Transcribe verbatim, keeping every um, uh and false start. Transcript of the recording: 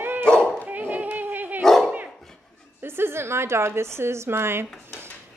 Hey, hey, hey, hey, hey, hey, come here. This isn't my dog. This is my